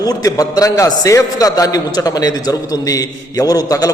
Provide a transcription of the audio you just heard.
పూర్తి భద్రంగా సేఫ్ గా దాన్ని ఉంచడం అనేది జరుగుతుంది. ఎవరు తగల.